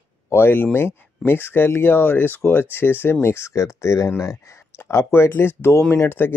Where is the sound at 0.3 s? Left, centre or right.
Left.